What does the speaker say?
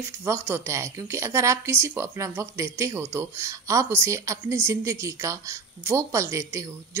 वक्त होता है, क्योंकि अगर आप किसी को अपना वक्त देते हो तो आप उसे अपनी ज़िंदगी का वो पल देते हो जो।